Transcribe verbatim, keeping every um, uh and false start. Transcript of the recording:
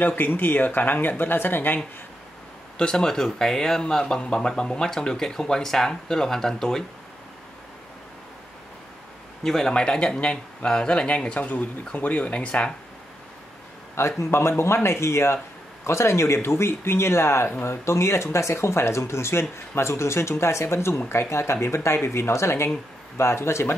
Đeo kính thì khả năng nhận vẫn là rất là nhanh. Tôi sẽ mở thử cái bằng bảo mật bằng mống mắt trong điều kiện không có ánh sáng, tức là hoàn toàn tối. Như vậy là máy đã nhận nhanh và rất là nhanh ở trong dù không có điều kiện ánh sáng. À, bảo mật mống mắt này thì có rất là nhiều điểm thú vị. Tuy nhiên là tôi nghĩ là chúng ta sẽ không phải là dùng thường xuyên, mà dùng thường xuyên chúng ta sẽ vẫn dùng cái cảm biến vân tay bởi vì nó rất là nhanh và chúng ta chỉ mất.